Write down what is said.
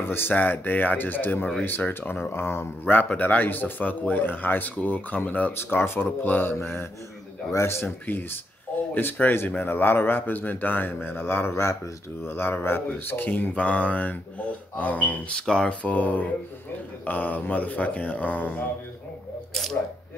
Of a sad day. I just did my research on a rapper that I used to fuck with in high school coming up, Scarfo the Plug, man. Rest in peace. It's crazy, man. A lot of rappers been dying, man. A lot of rappers do. A lot of rappers. King Von, Scarfo, motherfucking.